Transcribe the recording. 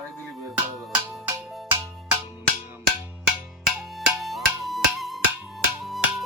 দিলে বের করা যাবে। অ্যালুমিনিয়াম।